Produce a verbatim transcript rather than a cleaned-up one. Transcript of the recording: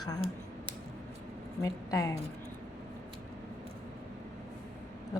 คะ เม็ดแตง